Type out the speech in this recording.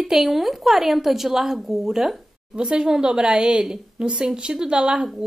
Tem 1,40 de largura. Vocês vão dobrar ele no sentido da largura.